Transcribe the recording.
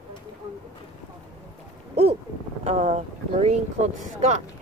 Ooh, a Marine called Scott.